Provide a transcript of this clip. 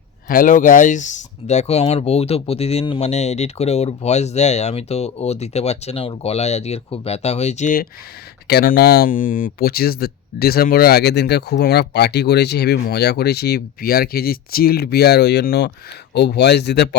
Hello guys, দেখো আমার বউ তো প্রতিদিন মানে এডিট করে ওর ভয়েস দেয়, আমি তো ও দিতে পারছে না, ওর গলায় আজকের খুব ব্যথা হয়েছে। কেননা 25 ডিসেম্বরের আগের দিনকার খুব আমরা পার্টি করেছি, হেভি মজা করেছি, বিয়ার খেয়েছি, চিল্ড বিয়ার, ওই জন্য ও ভয়েস দিতে।